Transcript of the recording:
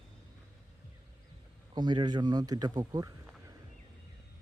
কুমিরের জন্য তিনটা পুকুর।